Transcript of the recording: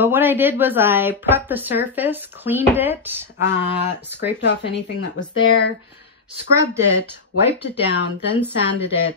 But what I did was I prepped the surface, cleaned it, scraped off anything that was there, scrubbed it, wiped it down, then sanded it.